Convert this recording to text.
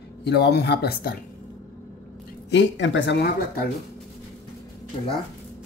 Y lo vamos a aplastar. Y empezamos a aplastarlo, ¿verdad?